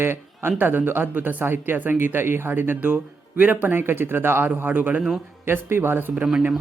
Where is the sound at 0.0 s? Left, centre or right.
Right.